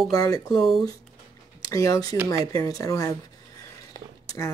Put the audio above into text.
Garlic cloves. And y'all excuse my appearance. I don't have